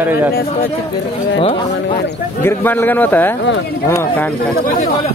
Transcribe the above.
గిరికి బండ్లు కానీ పోతా? కాని.